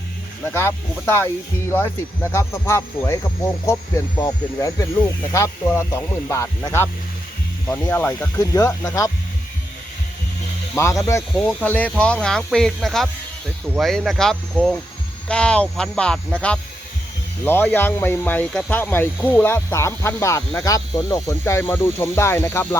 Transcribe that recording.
นะครับคูปต้า ET 110นะครับสภาพสวยกระโปรงครบเปลี่ยนปลอกเปลี่ยนแหวนเปลี่ยนลูกนะครับ ตัวละ 20,000 บาทนะครับ ตอนนี้อะไรก็ขึ้นเยอะนะครับ มากันด้วยโครงทะเลทองหางปีกนะครับ สวยๆนะครับ โครง 9,000 บาทนะครับ ล้อยางใหม่ๆ กระทะใหม่คู่ละ 3,000 บาทนะครับ สนอกสนใจมาดูชมได้นะครับ